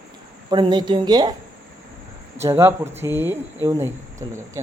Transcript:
પણ એમ નહીં, તું એમ કે જગાપુરથી એવું નહીં. ચલો.